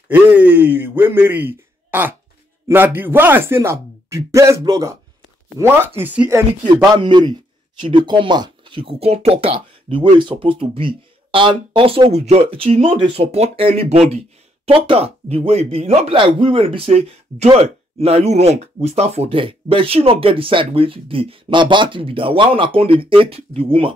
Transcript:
Hey, wey Mary, ah, na the why I say na the best blogger. One e see anything about Mary, she dey come out, she could come talk her the way it's supposed to be. And also with Joy, she no dey support anybody. Talk her the way e be. E no be like we wey be say, Joy, na you wrong, we stand for there. But she no get the side wey she dey. Na bad thing be that. Why una come dey hate the woman?